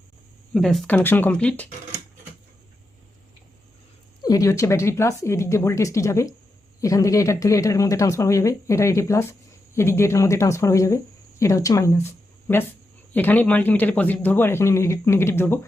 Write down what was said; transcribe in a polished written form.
ব্যাস, connection complete. এটি হচ্ছে ব্যাটারি প্লাস, এদিক দিয়ে ভোল্টেজটি যাবে এখান থেকে এটার থেকে এটার মধ্যে ট্রান্সফার হয়ে যাবে, এটা এটি প্লাস, এদিক দিয়ে এটার মধ্যে ট্রান্সফার হয়ে যাবে, এটা হচ্ছে মাইনাস। ব্যাস, এখানে মাল্টিমিটারে পজিটিভ ধরবো আর এখানে নেগেটিভ ধরবো।